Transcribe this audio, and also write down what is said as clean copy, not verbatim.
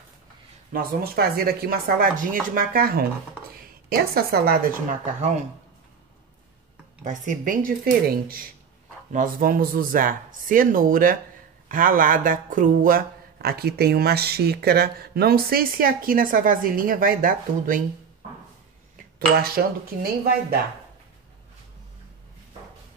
Nós vamos fazer aqui uma saladinha de macarrão. Essa salada de macarrão vai ser bem diferente. Nós vamos usar cenoura ralada crua. Aqui tem uma xícara. Não sei se aqui nessa vasilhinha vai dar tudo, hein? Tô achando que nem vai dar.